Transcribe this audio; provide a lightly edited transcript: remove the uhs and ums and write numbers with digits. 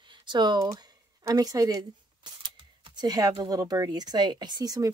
So I'm excited to have the little birdies because I see so many.